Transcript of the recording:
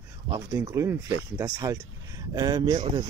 Auf den grünen Flächen, das halt mehr oder